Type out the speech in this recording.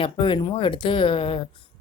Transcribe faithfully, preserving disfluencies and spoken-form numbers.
எப்போ வேணுமோ எடுத்து.